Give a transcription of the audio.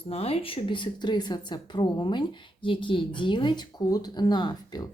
Знають, що бісектриса – це промень, який ділить кут навпіл.